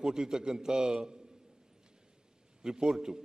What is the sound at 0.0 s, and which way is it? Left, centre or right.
A man's voice, centre.